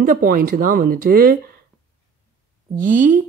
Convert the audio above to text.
இந்த பாயிண்ட் தான் வந்துட்டு இ.